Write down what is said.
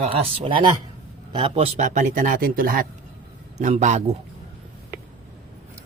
Kakas, wala na. Tapos papalitan natin to lahat ng bago.